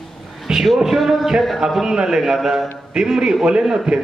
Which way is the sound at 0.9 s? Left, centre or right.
Centre.